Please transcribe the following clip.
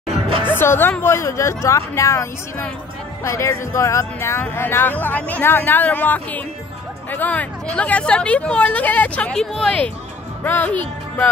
So them boys were just dropping down. You see them? Like they're just going up and down. And now they're walking. They're going. Look at 74. Look at that chunky boy. Bro.